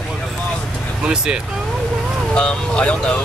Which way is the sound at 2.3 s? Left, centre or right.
Centre.